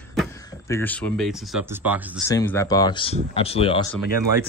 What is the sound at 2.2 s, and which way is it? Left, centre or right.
Speech, centre.